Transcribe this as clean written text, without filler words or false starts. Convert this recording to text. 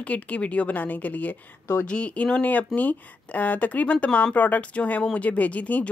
Kit की video बनाने के लिए। तो जी इन्होंने अपनी तकरीबन तमाम प्रोडक्ट्स जो हैं वो मुझे भेजी थी।